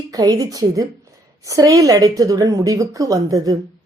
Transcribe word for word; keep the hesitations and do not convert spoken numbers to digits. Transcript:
கைது செய்து சிறையில் அடைத்ததுடன் முடிவுக்கு வந்தது.